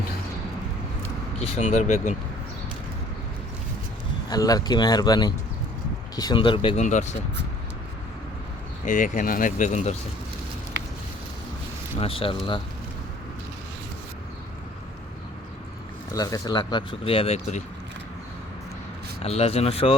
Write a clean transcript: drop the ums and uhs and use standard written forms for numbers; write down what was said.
কি সুন্দর বেগুন, আল্লাহর কি মেহরবানি, কি সুন্দর বেগুন ধরছে। এই দেখেন অনেক বেগুন ধরছে, মাশাআল্লাহ। আল্লাহর কাছে লাখ লাখ শুকরিয়া আদায় করি। আল্লাহ যেন সব।